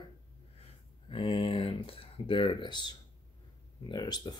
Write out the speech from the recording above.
And there it is. There's the